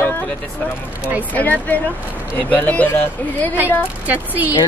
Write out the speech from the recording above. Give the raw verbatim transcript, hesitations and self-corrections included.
遅れて皿も。エラペロ。え、バラバラ。エレベラ。じゃあ次。